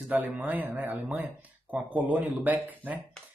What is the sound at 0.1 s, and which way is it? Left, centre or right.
Speech, right.